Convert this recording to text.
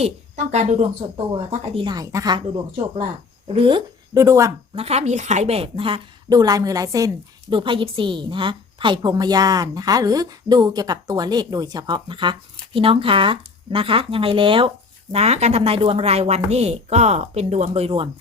ต้องการดูดวงส่วนตัวทัก ID ไลน์นะคะ ดูดวงโชคลาภหรือดูดวงนะคะ มีหลายแบบนะคะ ดูลายมือลายเส้น ดูไพ่ยิปซีนะคะไพ่พรหมยานนะคะ หรือดูเกี่ยวกับตัวเลขโดยเฉพาะนะคะ พี่น้องคะนะคะ ยังไงแล้วนะการทำนายดวงรายวันนี่ก็เป็นดวงโดยรวม